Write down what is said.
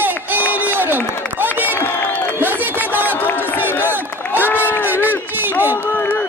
Eğiliyorum. O bir gazete dağıtımcısıydı, o bir emekçiydi.